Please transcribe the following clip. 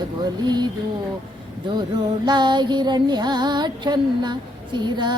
ಗೊಲಿದು ದುರುಳ ಹಿರಣ್ಯಾಕ್ಷನ್ನ ಶಿರ.